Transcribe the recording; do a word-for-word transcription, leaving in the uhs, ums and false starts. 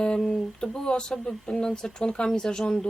To były osoby będące członkami zarządu.